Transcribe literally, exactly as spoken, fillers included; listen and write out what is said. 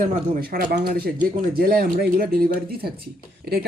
মাধ্যমে সারা বাংলাদেশের যে কোনো জেলায় আমরা এগুলো ডেলিভারি দিয়ে থাকছি। এটা।